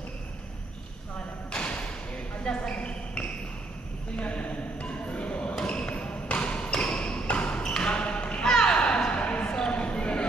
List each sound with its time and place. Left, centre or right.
1.5 s thump: left
2.4 s basketball bounce: centre